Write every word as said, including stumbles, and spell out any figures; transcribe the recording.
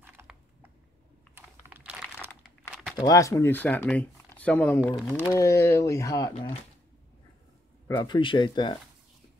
The last one you sent me, some of them were really hot, man. But I appreciate that.